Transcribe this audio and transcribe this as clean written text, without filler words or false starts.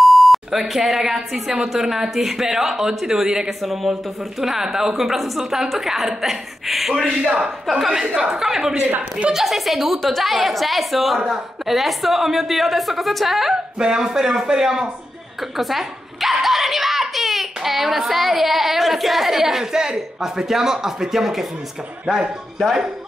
Ok ragazzi, siamo tornati. Però oggi devo dire che sono molto fortunata. Ho comprato soltanto carte. Pubblicità! Come pubblicità? Tu già sei seduto, già hai acceso. Guarda. E adesso, oh mio Dio, adesso cosa c'è? Speriamo, speriamo, speriamo. Cos'è? Cartoni animati! È una serie, è una serie. Serie. Aspettiamo, aspettiamo che finisca. Dai, dai.